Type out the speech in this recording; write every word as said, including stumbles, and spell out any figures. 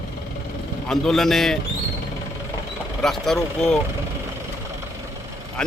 आंदोलने, रास्ता रोको.